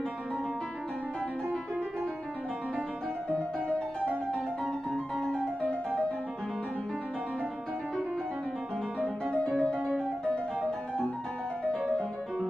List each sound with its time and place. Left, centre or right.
5.2 s music: centre
9.6 s music: centre